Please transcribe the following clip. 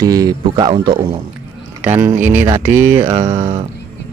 Dibuka untuk umum. Dan ini tadi.